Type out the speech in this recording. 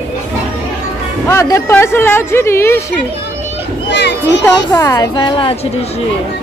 Ó, depois o Léo dirige. Então vai lá dirigir.